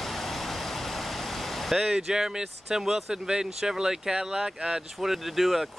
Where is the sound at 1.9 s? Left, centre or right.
Centre.